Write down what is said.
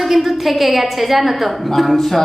কিন্তু থেকে গেছে জানো তো। মাংস।